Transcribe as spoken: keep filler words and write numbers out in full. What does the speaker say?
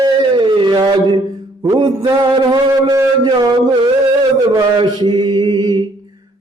আজ উদ্ধার হলো জগৎবাসী।